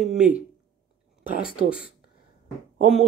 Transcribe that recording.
May pastors. Almost.